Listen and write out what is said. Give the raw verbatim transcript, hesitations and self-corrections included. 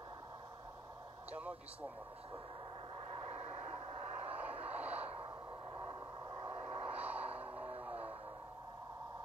У тебя ноги сломаны, что ли?